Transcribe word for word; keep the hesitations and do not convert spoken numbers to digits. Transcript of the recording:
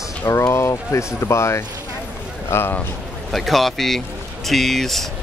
Are all places to buy um, like coffee, teas.